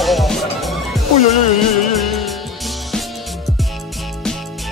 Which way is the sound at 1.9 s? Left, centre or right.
Centre.